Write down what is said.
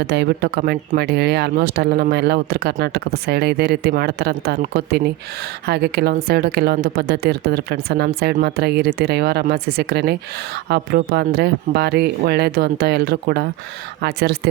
ದಯವಿಟ್ಟು ಕಮೆಂಟ್ ಮಾಡಿ ಹೇಳಿ. ಆಲ್ಮೋಸ್ಟ್ ಎಲ್ಲ ನಮ್ಮ ಎಲ್ಲ ಉತ್ತರ ಕರ್ನಾಟಕದ ಸೈಡ್ ಇದೇ ರೀತಿ ಮಾಡ್ತಾರಂತ ಅನ್ಕೋತೀನಿ. ಹಾಗೆ ಕೆಲವೊಂದು ಸೈಡು ಕೆಲವೊಂದು ಪದ್ಧತಿ ಇರ್ತದೆ ಫ್ರೆಂಡ್ಸ್. ನಮ್ಮ ಸೈಡ್ ಮಾತ್ರ ಈ ರೀತಿ ರವಿವಾರ ಅಮಾವಾಸ್ಯೆ ಸಿಕ್ಕರೆ ಅಪರೂಪ, ಅಂದರೆ ಭಾರಿ ಒಳ್ಳೆಯದು ಅಂತ ಎಲ್ಲರೂ ಕೂಡ ಆಚರಿಸ್ತೀವಿ.